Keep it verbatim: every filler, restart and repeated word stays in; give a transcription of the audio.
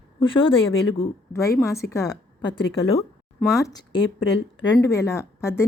ఉషోదయ వెలుగు ద్వైమాసిక పత్రికలో March April రెండు వేల పద్దెనిమిది.